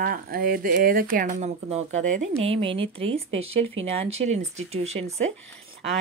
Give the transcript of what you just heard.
ഏതൊക്കെയാണെന്ന് നമുക്ക് നോക്കാം. അതായത് name any three special financial institutions.